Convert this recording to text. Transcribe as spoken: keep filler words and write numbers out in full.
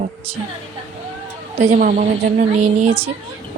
হচ্ছে। তো এই যে মামামের জন্য নিয়ে নিয়েছি।